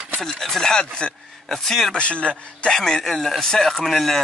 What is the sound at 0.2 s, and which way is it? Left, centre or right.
Speech, centre.